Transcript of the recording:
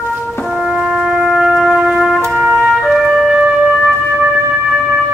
(no speech)